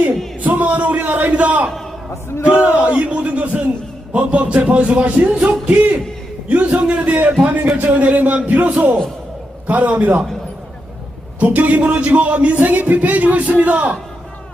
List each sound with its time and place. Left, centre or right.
0.4 s a sound: right
2.4 s a man's voice: right
11.3 s a man's voice: right